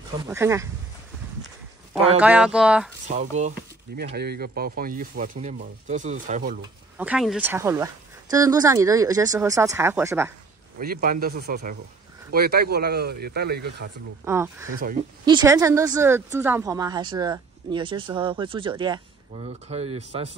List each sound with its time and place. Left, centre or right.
0.3 s speech: centre
2.0 s speech: centre
3.1 s speech: right
7.0 s speech: centre
10.8 s speech: right
14.2 s speech: centre